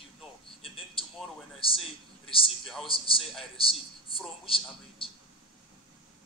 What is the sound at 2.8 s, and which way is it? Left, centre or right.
A man's voice, centre.